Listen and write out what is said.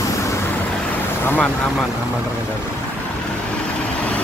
Aman, aman, aman terkendali.